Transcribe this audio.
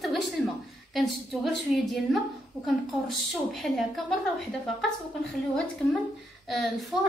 تبغيش الماء، كنشدو غير شوية ديال الماء وكنبقاو نرشوه بحال هكا مرة واحدة فقط، وكنخليوها تكمل الفور.